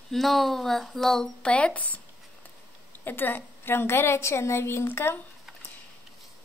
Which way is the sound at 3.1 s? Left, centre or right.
Left.